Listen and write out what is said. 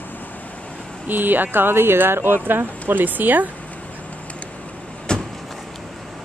Y acaba de llegar otra policía.